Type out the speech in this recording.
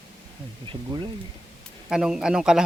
Ito sa gulay. Anong kalahok?